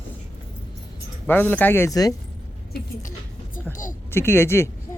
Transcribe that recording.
बाळा, तुला काय घ्यायचं आहे? चिक्की घ्यायची.